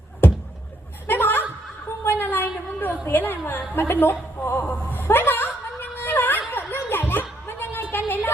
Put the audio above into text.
แม่หมอ มึงเป็นอะไรเนี่ยมึงดูดสีอะไรมา มันเป็นมุก อ๋อ แม่หมอ มันยังไง แม่หมอเกิดเรื่องใหญ่แล้ว มันยังไงกันไหนเล่า